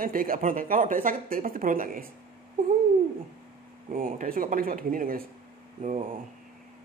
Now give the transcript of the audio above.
Dia gak berontak. Kalau dia sakit, dia pasti berontak guys. Uhuh. Loh, dia suka paling suka gini loh guys. Loh.